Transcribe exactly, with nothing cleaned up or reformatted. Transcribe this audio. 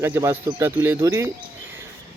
কাছে বাস্তবটা তুলে ধরি।